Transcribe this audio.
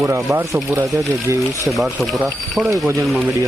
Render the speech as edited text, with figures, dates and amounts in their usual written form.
પૂરા 1200 પૂરા થયા છે. જે 20 છે 1200 પૂરા, થોડો એક વજનમાં મીડિયમ.